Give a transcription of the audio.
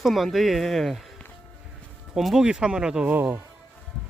만대에 본보기 삼아라도.